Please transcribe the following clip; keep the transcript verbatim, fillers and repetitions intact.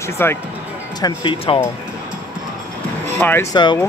She's like ten feet tall. All right, so we'll